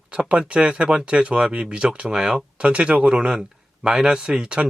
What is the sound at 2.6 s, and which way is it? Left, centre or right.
Speech, right.